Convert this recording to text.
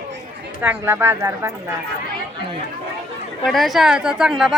चांगला बाजार भरला. पडळ शाळेचा चांगला.